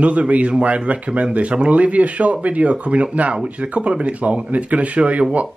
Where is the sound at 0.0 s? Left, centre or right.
Right.